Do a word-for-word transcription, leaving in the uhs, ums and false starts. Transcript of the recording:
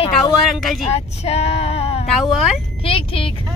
ताऊ और अंकल जी। अच्छा ताऊ और ठीक ठीक।